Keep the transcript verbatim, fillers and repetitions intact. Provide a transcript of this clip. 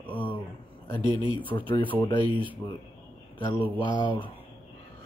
Um, and didn't eat for three or four days, but got a little wild.